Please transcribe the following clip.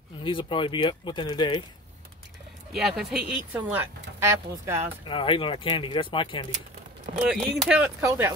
And these will probably be up within a day. Yeah, because he eats them like apples, guys. I eat them like candy. That's my candy. Look, you can tell it's cold out.